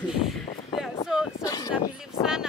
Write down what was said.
Yeah, so tuna believe sana.